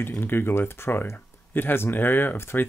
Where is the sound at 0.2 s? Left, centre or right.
Left.